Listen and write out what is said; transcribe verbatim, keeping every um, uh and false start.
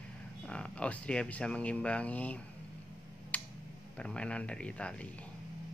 Uh, Austria bisa mengimbangi permainan dari Italia.